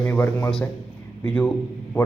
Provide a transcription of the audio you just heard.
વર્ગ મળશે. બીજું.